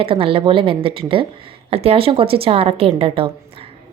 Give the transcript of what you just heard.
ഒക്കെ നല്ലപോലെ വെന്തിട്ടുണ്ട്. അത്യാവശ്യം കുറച്ച് ചാറൊക്കെ ഉണ്ട് കേട്ടോ.